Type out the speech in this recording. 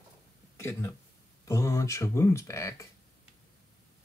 Getting a bunch of wounds back.